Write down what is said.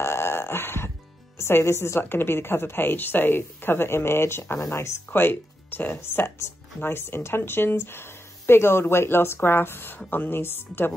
So this is like going to be the cover page. So cover image and a nice quote to set nice intentions. Big old weight loss graph on these double